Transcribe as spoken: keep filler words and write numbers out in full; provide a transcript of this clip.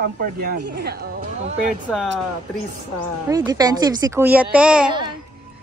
Pampered yan. Compared sa trees sa Uy, defensive si Kuya Te.